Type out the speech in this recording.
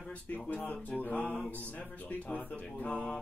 Never speak with the police. Never speak with the police.